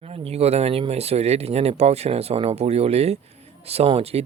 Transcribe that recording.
ညီကိုသူငယ်ချင်းမိတ်ဆွေတွေဒီညနေပေါက်ချင်တယ်ဆိုတော့ဗီဒီယိုလေးဆုံးအောင်ကြည့်။